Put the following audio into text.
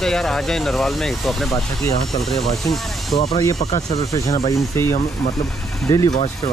यार आ जाए नरवाल में तो अपने बादशाह की यहाँ चल रही है वॉशिंग। तो अपना ये पक्का सर्विस स्टेशन है भाई, इनसे ही हम मतलब डेली वॉश करवा।